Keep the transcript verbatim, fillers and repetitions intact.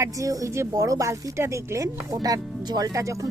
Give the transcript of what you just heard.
আর যে ওই যে বড় বালতিটা দেখলেন, ওটার জলটা যখন